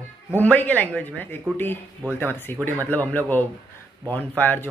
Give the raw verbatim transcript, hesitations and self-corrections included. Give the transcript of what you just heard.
मुंबई के लैंग्वेज में सेकुटी बोलते हैं, मतलब सेकुटी मतलब हम लोग बॉनफायर जो।